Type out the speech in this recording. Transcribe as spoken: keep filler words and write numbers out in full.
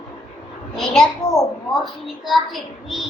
এই দেখো, বস লেখা আছে, পি।